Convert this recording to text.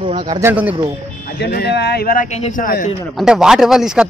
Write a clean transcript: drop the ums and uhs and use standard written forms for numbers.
Bro నాకు urgent ఉంది bro. అంటే వాటర్ ఎవరు తీసుకొస్తారు?